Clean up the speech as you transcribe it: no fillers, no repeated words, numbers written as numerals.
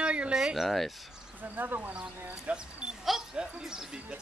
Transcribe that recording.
Know you're late. Nice. There's another one on there. Oh. That needs to be. That's